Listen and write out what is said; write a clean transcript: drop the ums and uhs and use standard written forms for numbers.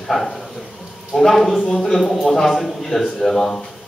看，我刚刚不是说这个动摩擦是固定的值了吗？